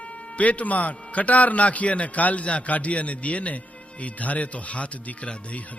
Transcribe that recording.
પેટમાં કટાર નાખી અને કાલજા કાઢી અને દે ને, એ ધારે તો હાથ દીકરા દઈ.